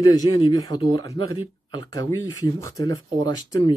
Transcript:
إلى جانب حضور المغرب القوي في مختلف أوراش التنمية.